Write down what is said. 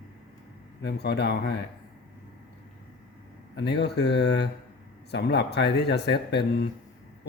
เริ่มเขาดาวให้ อันนี้ก็คือสำหรับใครที่จะเซตเป็น